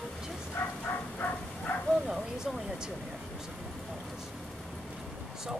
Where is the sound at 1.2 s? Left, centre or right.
Left.